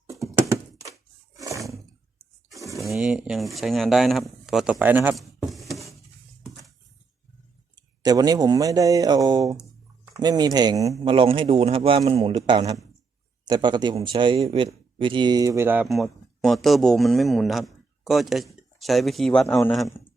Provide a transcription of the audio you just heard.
ตัวนี้ยังใช้งานได้นะครับ ตัวต่อไปนะครับ แต่วันนี้ผมไม่ได้เอา ไม่มีแผงมาลองให้ดูนะครับ ว่ามันหมุนหรือเปล่านะครับ แต่ปกติผมใช้ วิธีเวลามอเตอร์โบมันไม่หมุนนะครับ ก็จะใช้วิธีวัดเอานะครับ